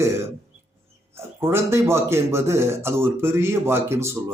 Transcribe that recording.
குழந்தை பாக்கியம் என்பது அது ஒரு பெரிய பாக்கியம்னு சொல்லுவாங்க.